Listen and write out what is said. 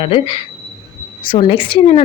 So next என்னென்ன?